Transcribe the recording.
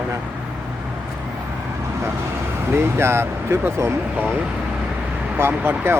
นะครับ นี่จากชุดผสมของ ฟาร์มกรแก้ว